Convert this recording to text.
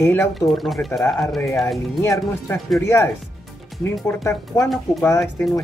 El autor nos retará a realinear nuestras prioridades. No importa cuán ocupada esté